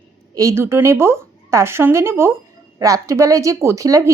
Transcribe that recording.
এই দুটো নেব। তার সঙ্গে নেব রাত্রিবেলায় যে কথিলা।